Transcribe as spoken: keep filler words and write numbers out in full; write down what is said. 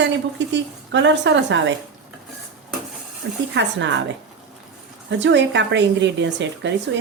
ભૂકીથી colour સરસ આવે પણ તીખાશ ના આવે. હજુ એક આપણે ઇન્ગ્રેડિયન્ટ્સ એડ કરીશું.